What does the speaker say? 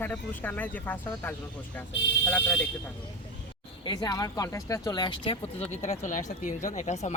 একটা পুরস্কার নাই, যে ফার্স্ট হবে তার জন্য পুরস্কার আছে। তাহলে আপনারা দেখতে থাকুন। এই যে আমার কন্টেস্টটা চলে আসছে, প্রতিযোগিতাটা চলে আসছে তিনজন। এটা হচ্ছে।